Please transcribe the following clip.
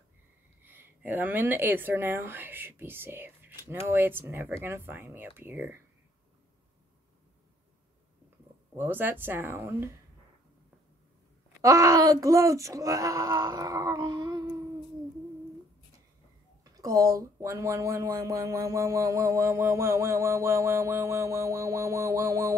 And I'm in the Aether now. I should be safe. There's no way it's never gonna find me up here. What was that sound? Ah, glow squirrel! Call 1 1 1 1 1 1 1 1 1 1 1 1 1 1 1 1 1 1 1 1 1 1.